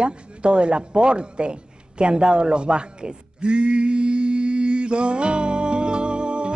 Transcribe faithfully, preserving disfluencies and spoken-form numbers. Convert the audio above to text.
Todo el aporte que han dado los Vázquez. Vida.